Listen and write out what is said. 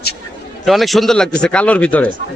এটা অনেক সুন্দর লাগতেছে কালোর ভিতরে।